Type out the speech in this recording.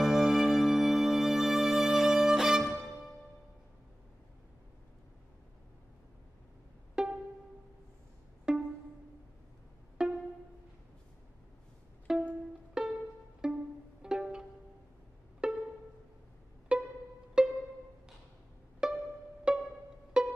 (no speech)